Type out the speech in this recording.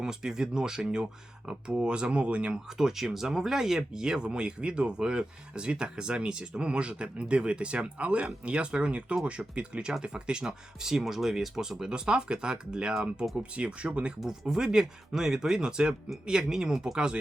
Співвідношенню по замовленням, хто чим замовляє, є в моїх відео в звітах за місяць, тому можете дивитися. Але я сторонник того, щоб підключати фактично всі можливі способи доставки, так, для покупців, щоб у них був вибір. Ну і відповідно це як мінімум показує.